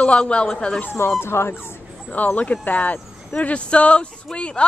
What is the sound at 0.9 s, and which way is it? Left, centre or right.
Speech, left.